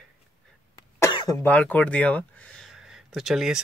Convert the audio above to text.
Bar code दिया हुआ। तो चलिए।